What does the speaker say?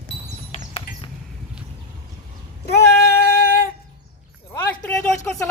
राष्ट्रीय ध्वज को.